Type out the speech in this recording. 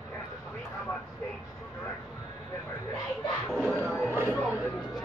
What's wrong with you?